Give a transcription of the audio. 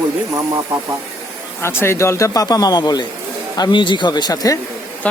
বলবে, মামা পাপা। আচ্ছা, এই ডলটা পাপা মামা বলে, আর মিউজিক হবে সাথে।